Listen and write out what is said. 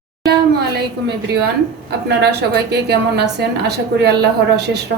আসসালামু আলাইকুম এভরিওয়ান, আপনারা সবাইকে কেমন আছেন? আশা করি আল্লাহর অশেষ।